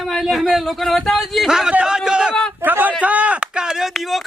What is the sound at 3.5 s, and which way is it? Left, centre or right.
Speech, centre.